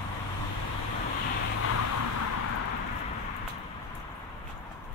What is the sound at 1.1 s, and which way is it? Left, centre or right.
Vehicle, left.